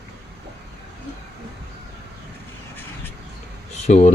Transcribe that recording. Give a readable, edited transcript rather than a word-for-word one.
0